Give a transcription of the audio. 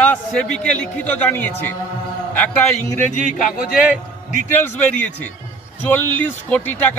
সেবিকে লিখিত জানিয়েছে, একটা ইংরেজি কাগজে ডিটেলস বেরিয়েছে, 40 কোটি টাকা।